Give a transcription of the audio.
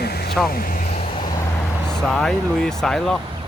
ช่อง สายลุยสายเลาะ